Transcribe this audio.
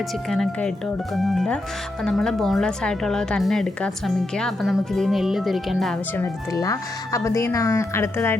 ചിക്കനൊക്കെ ഇട്ട് കൊടുക്കുന്നുണ്ട്. അപ്പോൾ നമ്മൾ ബോൺലെസ് ആയിട്ടുള്ളത് തന്നെ എടുക്കാൻ ശ്രമിക്കുക. അപ്പോൾ നമുക്കിതിൽ നിന്ന് എല്ല് തിരിക്കേണ്ട ആവശ്യം വരത്തില്ല. അപ്പോൾ ഇതിൽ നിന്ന് അടുത്തതായിട്ട്.